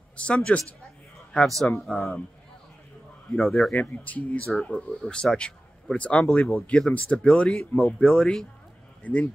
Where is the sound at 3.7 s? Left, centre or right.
Left.